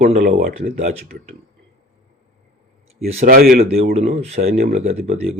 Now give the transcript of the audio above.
కొండలో వాటిని దాచిపెట్టును. ఇశ్రాయేలు దేవుడును సైన్యములకు అధిపతి.